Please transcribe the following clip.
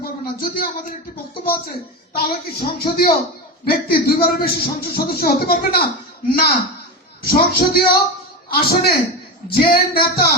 পারবে না। যদিও আমাদের একটি বক্তব্য আছে, তাহলে কি সংসদীয় ব্যক্তি দুইবারের বেশি সংসদ সদস্য হতে পারবে না? না, সংসদীয় আসনে যে নেতা।